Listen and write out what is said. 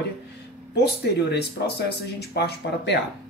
Posterior a esse processo, a gente parte para PA.